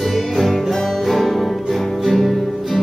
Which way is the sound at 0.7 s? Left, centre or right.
Centre.